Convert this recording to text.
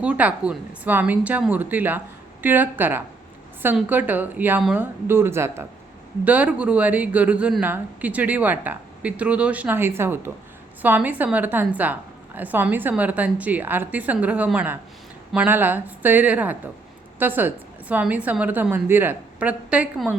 टाकून स्वामींच्या मूर्तीला टिळक करा. संकट यामुळं दूर जातात. दर गुरुवारी गरजूंना खिचडी वाटा, पितृदोष नाहीसा होतो. स्वामी समर्थांची आरती संग्रह म्हणा, मनाला स्थैर्य राहतं. तसंच स्वामी समर्थ मंदिरात प्रत्येक.